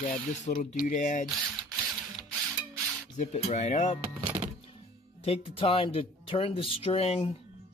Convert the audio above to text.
Grab this little doodad, zip it right up. Take the time to turn the string.